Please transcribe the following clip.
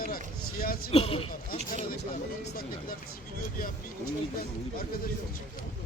Siyasi baronlar, Ankara'dakiler, Zonguldak'takiler bizi biliyor diyen bir içimizden arkadaşımız çıktı.